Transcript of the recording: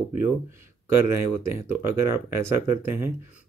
उपयोग कर रहे होते हैं। तो अगर आप ऐसा करते हैं।